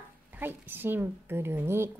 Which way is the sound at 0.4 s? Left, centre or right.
Right.